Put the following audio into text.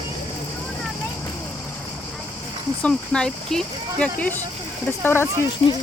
Tu są knajpki jakieś, restauracje już nie,